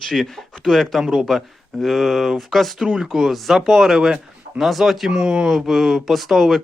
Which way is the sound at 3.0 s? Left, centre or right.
Centre.